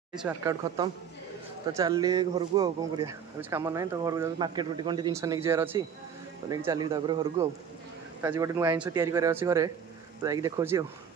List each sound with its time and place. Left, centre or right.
0.1 s speech: centre